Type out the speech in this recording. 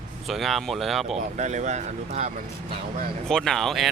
สวยงามหมดเลยครับผม บอกได้เลยว่าอานุภาพมันหนาวมากนะ โคตรหนาวแอร์